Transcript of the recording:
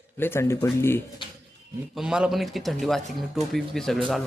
लय थंडी पडली. मला पण इतकी थंडी वाजते की मी टोपी बिपी सगळं घालून.